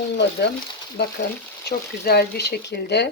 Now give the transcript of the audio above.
Unladım. Bakın çok güzel bir şekilde.